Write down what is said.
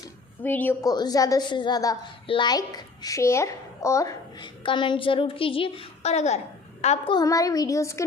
Video को ज़्यादा से ज़्यादा लाइक, शेयर और कमेंट ज़रूर कीजिए। और अगर आपको हमारे वीडियोस के